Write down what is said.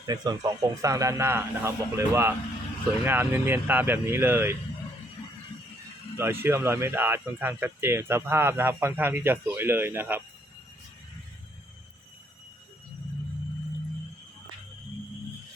ในส่วนของโครงสร้างด้านหน้านะครับ บอกเลยว่าสวยงามเนียนๆตาแบบนี้เลย รอยเชื่อมรอยเม็ดอาร์ตค่อนข้างชัดเจนสภาพนะครับ ค่อนข้างที่จะสวยเลยนะครับ